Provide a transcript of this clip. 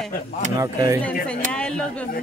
Ok. Le enseñé a él los